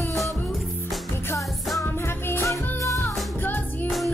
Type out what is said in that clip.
Because I'm happy. Clap along, 'cause you.